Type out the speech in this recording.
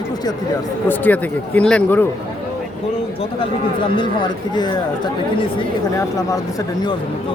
কুষ্টিয়া থেকে আসছি। কুষ্টিয়া থেকে কিনলেন গরু? গরু গতকালকে কিনছিলাম নীলফামারীর থেকে, চারটে কিনেছি। এখানে আসলাম আর দু চারটে নেওয়ার জন্য। তো।